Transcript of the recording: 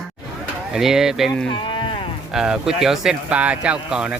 อันนี้เป็น ก๋วยเตี๋ยวเส้นปลาเจ้าเก่านะ